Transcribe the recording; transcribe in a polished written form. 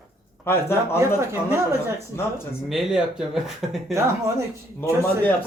Hayır tamam anlat. Yap bakayım, ne anlat bakalım. yapacaksın? Ne yapacaksın? Neyle yapacağım ben? Tamam onu Normalde yap.